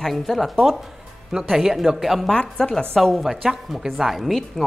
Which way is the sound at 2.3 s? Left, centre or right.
Left.